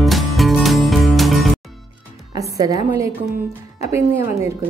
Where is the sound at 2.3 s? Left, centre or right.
Centre.